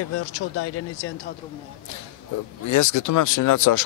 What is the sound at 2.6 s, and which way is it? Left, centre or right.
Speech, left.